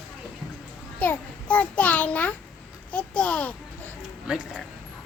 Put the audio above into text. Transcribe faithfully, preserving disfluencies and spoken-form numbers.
เดี๋ยวเดี๋ยวแตกนะเดี๋ยวแตก ไม่แตก